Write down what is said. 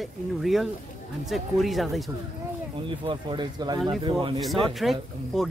In real हामी चाहिँ कोरी जाँदैछौँ। Only for 4 डेजको लागि मात्रै। Short trek 4।